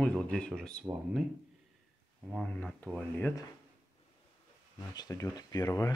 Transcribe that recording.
Узел здесь уже с ванной. Ванна, туалет. Значит, идет первая.